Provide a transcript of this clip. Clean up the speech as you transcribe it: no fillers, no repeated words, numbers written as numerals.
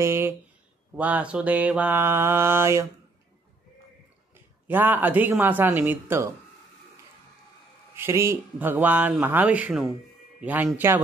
वासुदेवाय. ह्या अधिक मासानिमित्त श्री भगवान महाविष्णू ह्यांच्या.